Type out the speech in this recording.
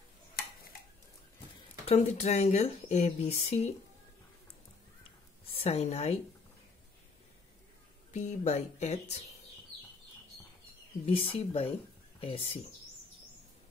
From the triangle ABC, sin I P by H, BC by AC.